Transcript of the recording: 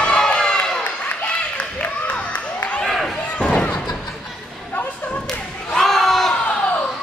Don't stop there.